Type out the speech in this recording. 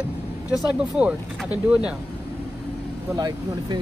Just like before, I can do it now. But like, you want to finish?